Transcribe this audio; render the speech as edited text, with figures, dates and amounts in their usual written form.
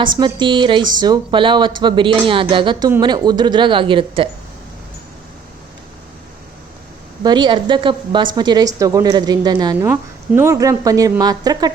Basmati rice pulao ಅಥವಾ ಬಿರಿಯಾನಿ ಆದಾಗ ತುಂಬಾ ಉದುರುದ್ರಾಗಿರುತ್ತೆ. ಬರೀ ಅರ್ಧ ಕಪ್ ಬಾಸ್ಮತಿ ರೈಸ್ ತೊಗೊಂಡಿರೋದ್ರಿಂದ ನಾನು 100 ಗ್ರಾಮ್ ಪನ್ನೀರ್ ಮಾತ್ರ ಕಟ್.